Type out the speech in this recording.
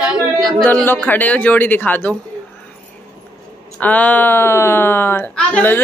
दोनों लोग खड़े हो, जोड़ी दिखा दूं।